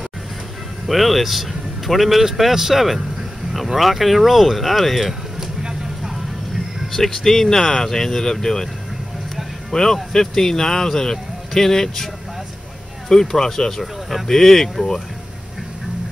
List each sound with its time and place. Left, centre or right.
0.8 s speech: centre
5.4 s vehicle: centre
6.9 s speech: centre
9.7 s speech: centre
13.1 s speech: centre